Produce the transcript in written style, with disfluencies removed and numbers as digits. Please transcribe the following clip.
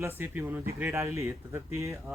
Fe म्हणून जी grade आलेली आहे, तर ती.